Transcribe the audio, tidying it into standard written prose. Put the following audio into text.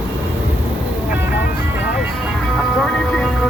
House to house.